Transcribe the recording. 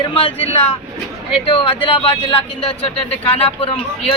నిర్మల్ జిల్లా, ఇటు ఆదిలాబాద్ జిల్లా కింద వచ్చేటువంటి ఖానాపురం.